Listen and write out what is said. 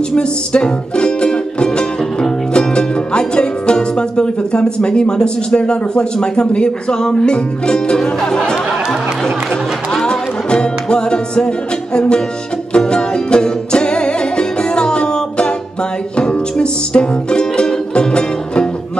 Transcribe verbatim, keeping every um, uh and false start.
Mistake. I take full responsibility for the comments in my email message. They're not a reflection of my company. It was on me. I regret what I said and wish that I could take it all back. My huge mistake.